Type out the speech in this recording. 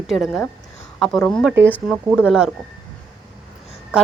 எடுங்க. அப்போ ரொம்ப டேஸ்ட் இன்னும் கூடுதலாக இருக்கும்.